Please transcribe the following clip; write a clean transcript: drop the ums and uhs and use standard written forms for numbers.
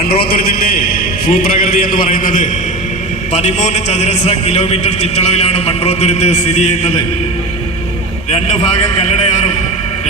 മൺറോത്തുരുത്തിന്റെ ഭൂപ്രകൃതി എന്ന് പറയുന്നത് 13 ചതുരശ്ര കിലോമീറ്റർ ചുറ്റളവിലാണ് മൺറോത്തുരുത്ത് സ്ഥിതി ചെയ്യുന്നത്. രണ്ട് ഭാഗം കല്ലടയാറും.